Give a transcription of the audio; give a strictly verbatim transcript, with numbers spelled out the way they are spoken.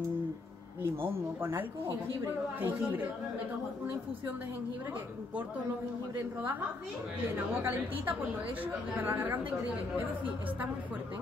Limón o con algo? Jengibre. Jengibre. Me tomo una infusión de jengibre que corto los jengibres en rodajas y en agua calentita pues lo echo y para la garganta increíble. Eso sí, está muy fuerte, ¿eh?